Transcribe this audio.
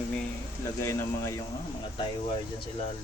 Lagay ng mga tie wire dyan sa ilalim.